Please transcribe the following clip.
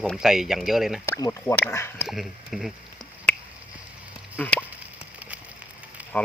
ผมใส่อย่างเยอะเลยนะ หมดขวดนะ